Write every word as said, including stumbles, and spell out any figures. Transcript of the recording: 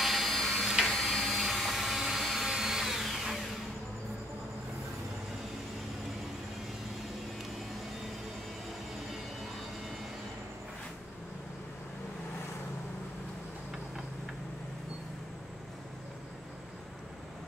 (no speech)